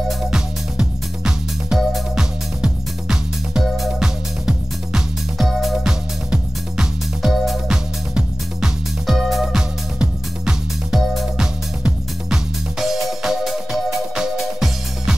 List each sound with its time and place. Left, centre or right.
0.3 s music: centre